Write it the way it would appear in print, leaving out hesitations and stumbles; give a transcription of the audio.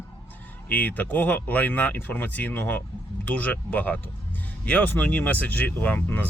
І такого лайна інформаційного дуже багато. Я основні меседжі вам назвав.